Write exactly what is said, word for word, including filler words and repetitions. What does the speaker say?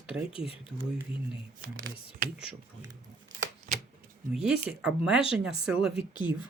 Третьої світової війни. Прям весь світ, щоб воював. Ну, є обмеження силовиків.